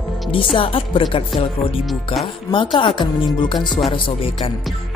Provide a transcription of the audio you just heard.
Di saat perekat velcro dibuka, maka akan menimbulkan suara sobekan.